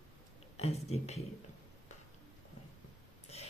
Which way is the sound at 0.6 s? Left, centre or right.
Left.